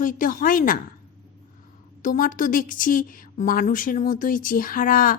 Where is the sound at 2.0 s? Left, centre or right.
Left.